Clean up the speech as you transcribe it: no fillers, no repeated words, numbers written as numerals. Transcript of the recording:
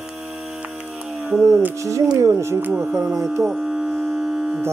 このように縮むように真空がかからないと。